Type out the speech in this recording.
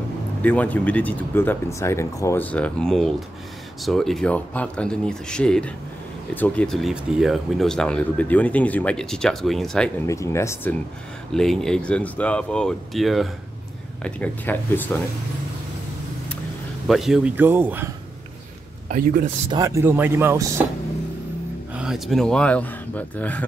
Didn't want humidity to build up inside and cause mold. So if you're parked underneath a shade, it's okay to leave the windows down a little bit. The only thing is you might get chichaks going inside and making nests and laying eggs and stuff. Oh dear. I think a cat pissed on it. But here we go. Are you gonna start, little Mighty Mouse? It's been a while, but...